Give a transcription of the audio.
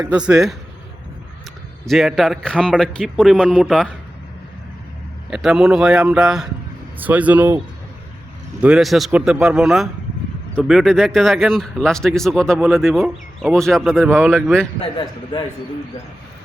লাগতেছে যে এটার খাম্বাটা কি পরিমাণ মোটা, এটা মনে হয় আমরা ছয়জনও ধৈর্য শেষ করতে পারবো না। তো ভিডিওটি দেখতে থাকেন, লাস্টে কিছু কথা বলে দিব, অবশ্যই আপনাদের ভালো লাগবে।